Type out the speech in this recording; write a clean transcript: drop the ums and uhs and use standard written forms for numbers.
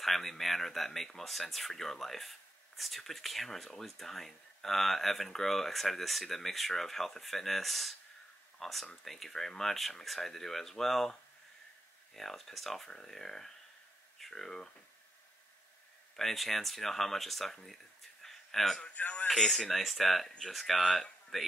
Timely manner that make most sense for your life. Stupid camera is always dying. Evan Grow, excited to see the mixture of health and fitness. Awesome, thank you very much. I'm excited to do it as well. Yeah, I was pissed off earlier. True. By any chance, do you know how much a stock? I know Casey Neistat just got the